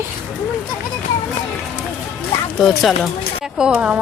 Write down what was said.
তো চলো দেখো।